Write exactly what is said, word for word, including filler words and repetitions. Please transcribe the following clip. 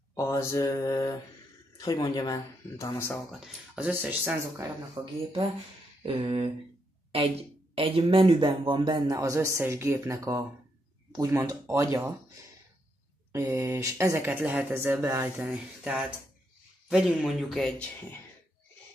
Az, ö, hogy mondjam el, nem tudom a szavakat. Az összes Senso Cardnak a gépe ö, egy, egy menüben van benne az összes gépnek a úgymond agya, és ezeket lehet ezzel beállítani. Tehát vegyünk mondjuk egy.